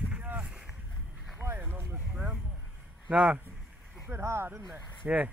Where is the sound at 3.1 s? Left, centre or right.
Right.